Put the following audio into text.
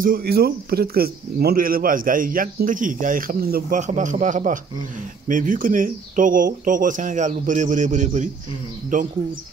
Iso, peut-être que monde élevage, gars yi yàgg nga ci, gars yi xam nañ la bu baax a baax a baax a baax. Mais vu que ne toogoo Sénégal lu bëree bëree bëree bëri. Donc.